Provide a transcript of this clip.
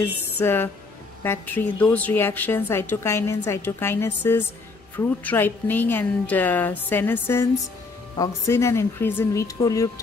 Is those reactions, cytokinin, cytokinesis, fruit ripening and senescence, auxin and increase in wheat coleoptile.